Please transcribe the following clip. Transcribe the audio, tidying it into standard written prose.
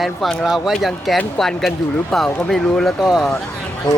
นฝั่งเราว่ายังแก๊นควันกันอยู่หรือเปล่าก็ไม่รู้แล้วก็โห